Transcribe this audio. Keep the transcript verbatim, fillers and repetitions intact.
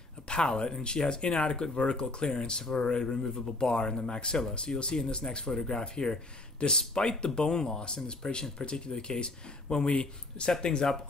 palate, and she has inadequate vertical clearance for a removable bar in the maxilla. So you'll see in this next photograph here, despite the bone loss in this patient's particular case, when we set things up